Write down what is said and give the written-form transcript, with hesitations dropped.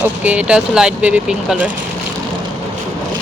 ওকে, এটা হচ্ছে light baby pink colour.